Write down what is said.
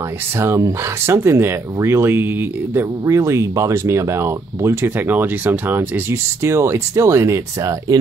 Something that really bothers me about Bluetooth technology sometimes is it's still in its